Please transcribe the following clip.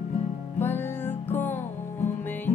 पलकों में।